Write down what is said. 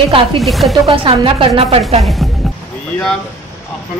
काफ़ी दिक्कतों का सामना करना पड़ता है। भैया अपना।